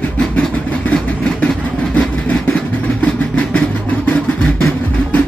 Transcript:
(no speech)